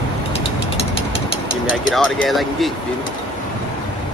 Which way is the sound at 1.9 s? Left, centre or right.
Centre.